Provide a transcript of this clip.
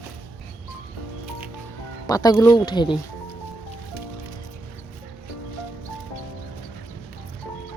পাতাগুলো উঠাইনি।